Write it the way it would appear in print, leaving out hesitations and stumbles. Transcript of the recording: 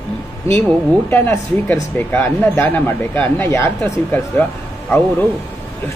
ನೀವು ಊಟನ ಸ್ವೀಕರಿಸ್ಬೇಕಾ, ಅನ್ನ ದಾನ ಮಾಡಬೇಕಾ, ಅನ್ನ ಯಾರ ಹತ್ರ ಸ್ವೀಕರಿಸಿದ್ರೋ ಅವರು.